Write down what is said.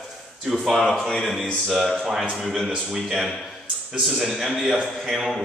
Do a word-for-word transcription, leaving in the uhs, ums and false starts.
Do a final clean, and these uh, clients move in this weekend. This is an M D F panel.